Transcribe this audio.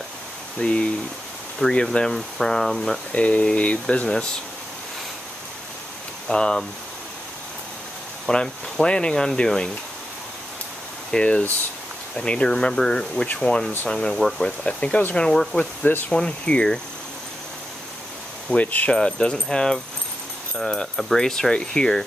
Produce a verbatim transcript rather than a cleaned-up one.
The three of them from a business. Um, what I'm planning on doing is I need to remember which ones I'm gonna work with. I think I was gonna work with this one here, which, uh, doesn't have, uh, a brace right here.